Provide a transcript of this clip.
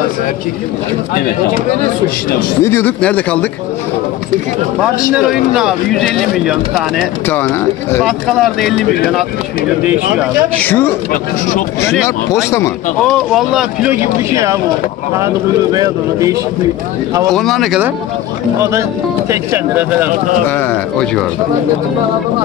Evet abi. İşte Ne diyorduk? Nerede kaldık? Mardinler oyunun abi 150 milyon tane. Tane. Evet. Batkalar da 50 milyon, 60 milyon değişiyor abi. Şunlar posta mı? O vallahi pilo gibi bir şey abi o. Kanadı kuyruğu beyaz onu değişik bir hava. Onlar ne kadar? O da 80 lira falan. He, o civarda.